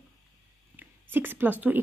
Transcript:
6 plus 2.